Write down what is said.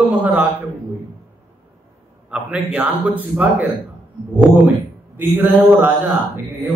मह राखे हुई, अपने ज्ञान को छिपा के रखा भोग में। दिख रहे हैं वो राजा, लेकिन ये।